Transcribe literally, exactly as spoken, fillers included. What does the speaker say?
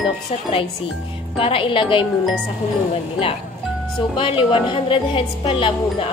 Sa Tricey para ilagay muna sa kulungan nila. So, bali, one hundred heads pala muna.